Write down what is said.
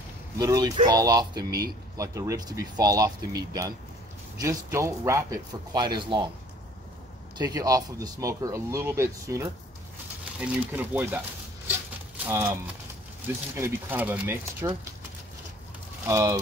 Literally fall off the meat, like the ribs to be fall off the meat done. Just don't wrap it for quite as long. Take it off of the smoker a little bit sooner, and you can avoid that. This is going to be kind of a mixture of